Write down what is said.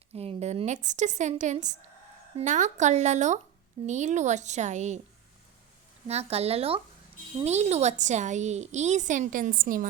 And next sentence, నా కళ్ళలో నీళ్ళు వచ్చాయి. నా కళ్ళలో నీళ్ళు వచ్చాయి. ఈ సెంటెన్స్ని.